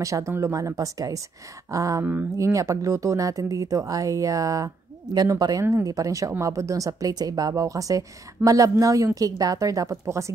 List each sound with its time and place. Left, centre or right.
0.0 s speech: right
5.6 s speech: right